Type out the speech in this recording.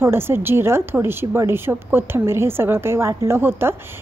थोडंसं जिरं, थोडीशी बडीशोप, कोथिंबीर हे सगळं काही वाटलं होतं.